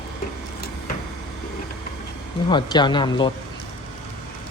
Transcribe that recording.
มีฮอดแก้วน้ำรถ